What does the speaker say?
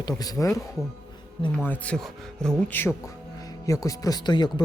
Так зверху немає цих ручок. Якось просто якби.